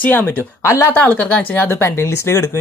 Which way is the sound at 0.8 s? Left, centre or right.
Left.